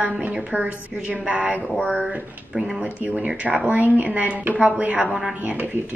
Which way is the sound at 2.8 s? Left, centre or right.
Right.